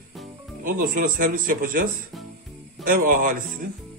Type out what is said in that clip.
Ondan sonra servis yapacağız. Ev ahalisinin.